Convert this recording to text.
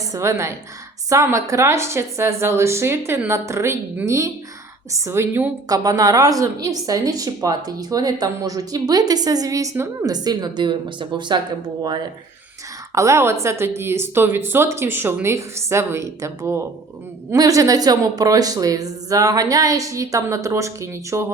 Свиней. Саме краще це залишити на 3 дні свиню, кабана разом і все, не чіпати їх. Вони там можуть і битися, звісно, ну не сильно дивимося, бо всяке буває. Але оце тоді 100%, що в них все вийде, бо ми вже на цьому пройшли. Заганяєш її там на трошки, нічого.